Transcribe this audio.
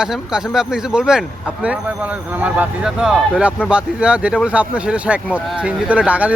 কাশেম ভাই, আপনি কিছু বলবেন? আপনি আমার বাতিজা তো। তাহলে আপনার বাতিজা যেটা বলছে আপনার সেটা সে একমত। সিএনজি তাহলে ঢাকা।